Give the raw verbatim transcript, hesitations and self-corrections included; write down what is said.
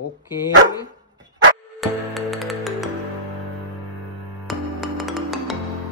Okay.